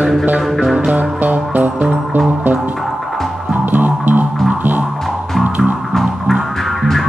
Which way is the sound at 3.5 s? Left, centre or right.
Right.